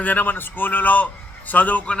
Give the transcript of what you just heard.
దినమున స్కూలులో చదువుకున్న.